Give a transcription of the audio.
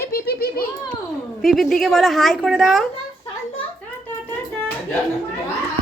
পিপির দিকে বলো হাই করে দাও।